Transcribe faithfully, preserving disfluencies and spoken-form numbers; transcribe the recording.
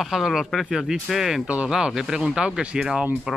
Bajado los precios, dice, en todos lados. Le he preguntado que si era un problema.